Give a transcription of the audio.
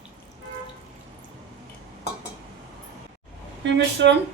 हे मिश्रण.